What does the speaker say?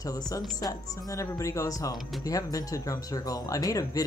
Till the sun sets, and then everybody goes home. If you haven't been to a drum circle, I made a video.